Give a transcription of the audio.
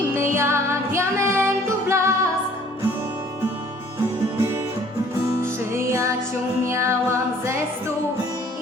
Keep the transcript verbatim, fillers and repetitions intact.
Jak diamentów blask. Przyjaciół miałam ze stu.